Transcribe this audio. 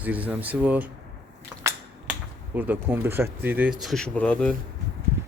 Zirzəmisi var. Burada kombi xəttidir, çıxışı buradır.